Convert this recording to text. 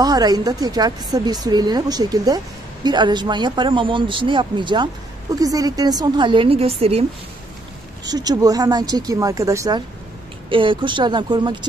Bahar ayında tekrar kısa bir süreliğine bu şekilde bir aranjman yaparım ama onun dışında yapmayacağım. Bu güzelliklerin son hallerini göstereyim. Şu çubuğu hemen çekeyim arkadaşlar. Kuşlardan korumak için.